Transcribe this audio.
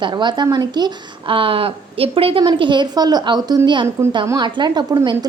తర్వాత మనకి ఎప్పుడైతే మనకి హెయిర్ ఫాల్ అవుతుంది అనుకుంటామో అట్లాంటప్పుడు మెంతులు.